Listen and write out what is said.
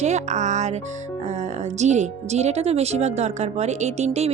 আর জিরেটা তো বেশিরভাগ দরকার পড়ে, এই তিনটেই।